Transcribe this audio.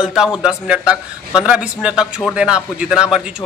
उबलता हूँ 10 मिनट तक, 15-20 मिनट तक छोड़ देना, आपको जितना मर्जी छोड़।